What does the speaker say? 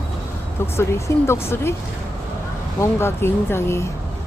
독수리, 흰 독수리? 뭔가 굉장히.